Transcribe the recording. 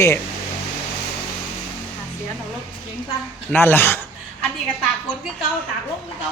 หาเสียเอารถเก๋งซะ นั่นล่ะ อันนี้ก็ตากฝนคือเก่าตากลมคือเก่า